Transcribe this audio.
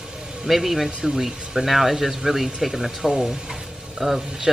Maybe even 2 weeks, but now it's just really taking a toll of